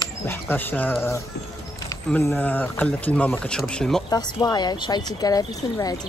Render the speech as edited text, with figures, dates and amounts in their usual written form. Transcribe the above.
لحقاش من قلة الماء ما كتشربش الماء. That's why I try to get everything ready.